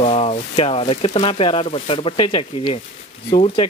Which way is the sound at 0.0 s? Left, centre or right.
Left.